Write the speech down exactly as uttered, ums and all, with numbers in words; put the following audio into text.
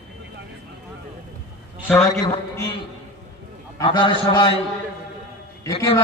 সবাইকে বলছি, আপনারা সবাই একেবারে।